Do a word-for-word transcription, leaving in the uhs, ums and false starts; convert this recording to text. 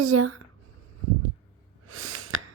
Ya.